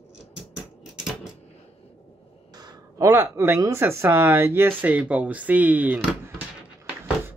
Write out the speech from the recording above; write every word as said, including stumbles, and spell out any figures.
好啦，擰實晒呢四部先。